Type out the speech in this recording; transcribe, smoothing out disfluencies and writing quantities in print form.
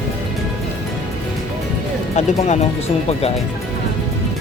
Ano bang ano, gusto mong pagkain?